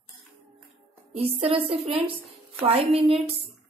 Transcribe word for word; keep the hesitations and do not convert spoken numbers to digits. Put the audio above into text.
इस तरह से friends five minutes.